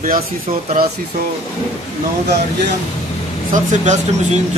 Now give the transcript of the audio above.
8200, 8300, 9000, ये हम सबसे बेस्ट मशीन।